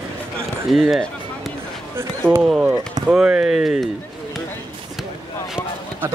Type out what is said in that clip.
いいね。おーおい。